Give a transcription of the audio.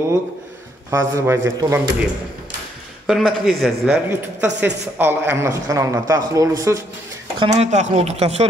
Hazır vəziyyətdə olan bir evdir. Hörmətli izləyicilər, YouTube-da Ses Al Əmlak kanalına daxil olursunuz. Kanala daxil olduqdan sonra